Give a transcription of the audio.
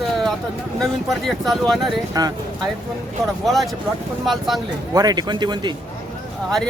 आता नवीन पार्टी एक चालू होणार आहे. आहे पण थोडा गोळाचे प्लॉट, पण माल चांगले. व्हरायटी कोणती कोणती? आर्य.